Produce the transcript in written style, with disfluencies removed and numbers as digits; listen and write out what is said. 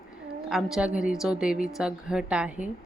आमच्या घरी जो देवीचा घट आहे.